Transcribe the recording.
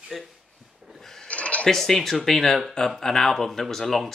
This seemed to have been an album that was a long